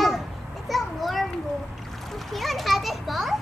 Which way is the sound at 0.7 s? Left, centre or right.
Centre.